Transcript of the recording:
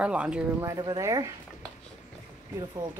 Our laundry room right over there. Beautiful.